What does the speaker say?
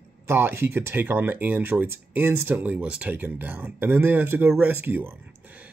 thought he could take on the androids instantly was taken down. And then they have to go rescue him.